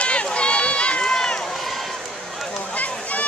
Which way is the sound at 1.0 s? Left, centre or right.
Centre.